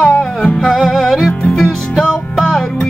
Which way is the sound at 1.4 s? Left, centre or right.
Centre.